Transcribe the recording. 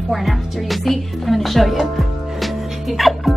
Before and after, you see? I'm gonna show you.